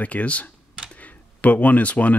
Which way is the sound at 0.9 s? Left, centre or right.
Left.